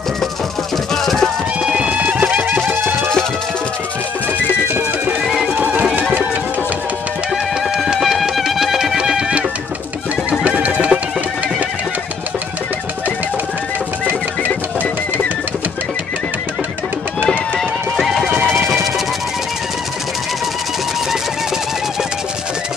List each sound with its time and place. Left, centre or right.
1.0 s music: centre
1.6 s music: right
5.2 s music: centre
7.7 s music: centre
8.0 s music: centre
8.9 s music: centre
10.4 s music: right
17.3 s music: centre